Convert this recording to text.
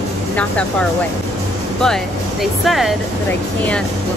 not that far away. But they said that I can't look.